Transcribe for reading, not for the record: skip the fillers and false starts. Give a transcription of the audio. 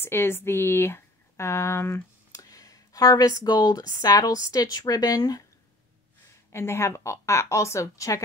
This is the Harvest Gold Saddle Stitch Ribbon. And they have also check